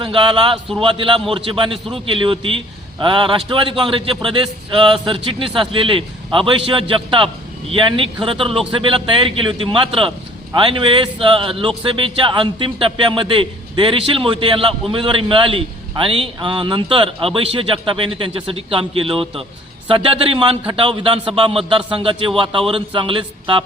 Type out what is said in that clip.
संघाला सुरुवातीला मोर्चेबांधणी सुरू केली होती. राष्ट्रवादी काँग्रेसचे प्रदेश सरचिटणीस असलेले अभयसिंह जगताप यांनी खरं तर लोकसभेला तयारी केली होती. मात्र ऐनवेळेस लोकसभेच्या अंतिम टप्प्यामध्ये धैर्यशील मोहिते यांना उमेदवारी मिळाली आणि नंतर अभयसिंह जगताप यांनी त्यांच्यासाठी काम केलं होतं. सध्या तरी माण खटाव विधानसभा मतदारसंघाचे वातावरण चांगलेच ताप.